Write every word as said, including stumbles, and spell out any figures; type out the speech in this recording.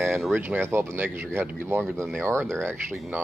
And originally I thought the negatives were going to have to be longer than they are, and they're actually not.